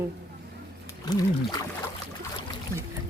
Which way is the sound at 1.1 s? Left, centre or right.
Centre.